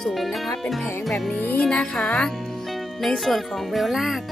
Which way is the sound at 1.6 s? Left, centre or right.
Left.